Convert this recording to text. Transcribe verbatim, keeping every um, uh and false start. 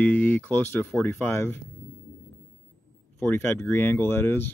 Close to a forty-five, forty-five degree angle that is.